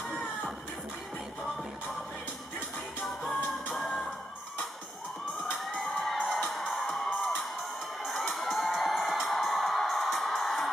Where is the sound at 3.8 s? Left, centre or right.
Centre.